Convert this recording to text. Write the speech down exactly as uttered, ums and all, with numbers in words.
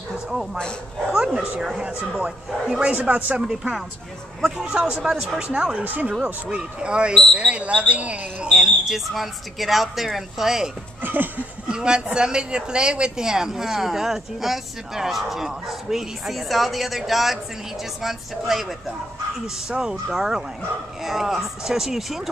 Because, oh my goodness, you're a handsome boy. He weighs about seventy pounds. What can you tell us about his personality? He seems real sweet. Oh, he's very loving, and, and he just wants to get out there and play. He wants somebody to play with him. huh? Yes, he does. He Huh, does. Sebastian? Oh, sweetie. He sees all the other dogs and he just wants to play with them. He's so darling. Yeah, uh, so, so you seem to